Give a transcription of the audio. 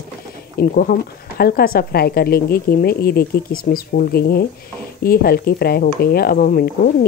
इनको हम हल्का सा फ्राई कर लेंगे घी में। ये देखिए किशमिश फूल गई हैं, ये हल्की फ्राई हो गई है। अब हम इनको